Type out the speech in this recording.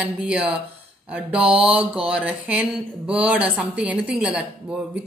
Be a dog or a hen, bird or something, anything like that.